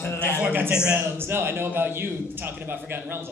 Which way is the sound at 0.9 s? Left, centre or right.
Right.